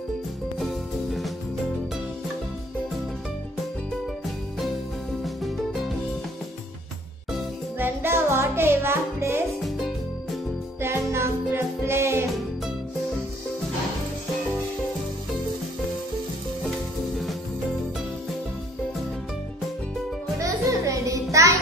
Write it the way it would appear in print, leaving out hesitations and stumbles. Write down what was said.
When the water evaporates, turn off the flame. Noodles are ready. Thank